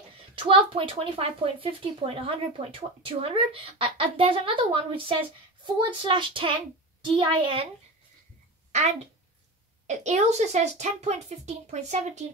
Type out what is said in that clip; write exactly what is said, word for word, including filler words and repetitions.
twelve point twenty-five point fifty point one hundred point two hundred. Uh, and there's another one which says forward slash ten D I N, and it also says ten point fifteen point seventeen.